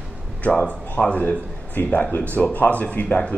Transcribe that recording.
Drive positive feedback loops. So a positive feedback loop.